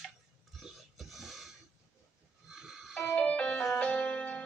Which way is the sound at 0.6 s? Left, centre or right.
Centre.